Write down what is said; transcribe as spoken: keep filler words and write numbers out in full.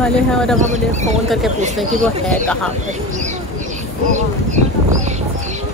वाले हैं और अब हम उन्हें फ़ोन करके पूछते हैं कि वो है कहाँ पर।